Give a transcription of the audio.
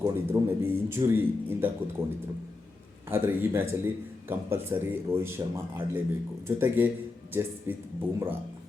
ಕೂತ್ಕೊಂಡಿದ್ರು, may be ಇಂಜುರಿಯಿಂದ ಕೂತ್ಕೊಂಡಿದ್ರು. ಆದರೆ ಈ ಮ್ಯಾಚಲ್ಲಿ compulsory Rohit Sharma ಆಡಲೇಬೇಕು. ಜೊತೆಗೆ ಜಸ್ಪ್ರೀತ್ ಬೂಮ್ರಾ.